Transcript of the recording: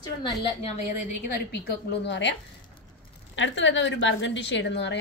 നല്ല ഞാൻ വെയർ ചെയ്തിരിക്കുന്ന ഒരു പീക്കോക്ക് ബ്ലൂ എന്ന് പറയാം. അടുത്ത് വരുന്ന ഒരു ബർഗണ്ടി ഷെയ്ഡ് എന്ന് പറയാം.